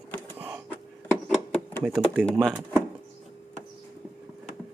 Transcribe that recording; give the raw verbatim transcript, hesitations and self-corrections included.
ไม่ต้องตึงมาก